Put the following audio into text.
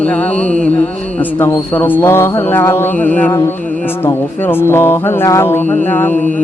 അസ്തഗ്ഫിറുല്ലാഹൽ അളീം, അസ്തഗ്ഫിറുല്ലാഹൽ അളീം.